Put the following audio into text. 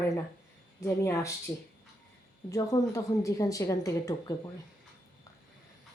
না যে আমি আসছি, যখন তখন যেখান সেখান থেকে টপকে পড়ে।